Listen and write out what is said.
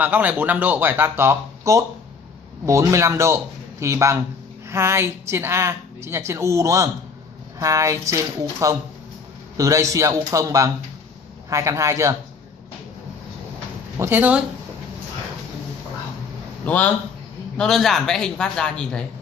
Góc này 45 độ, vậy ta có cos 45 độ thì bằng 2 trên A, chính là trên U đúng không? 2 trên U0. Từ đây suy ra U0 bằng 2 căn 2 chưa? Có thế thôi. Đúng không? Nó đơn giản, vẽ hình phát ra nhìn thấy.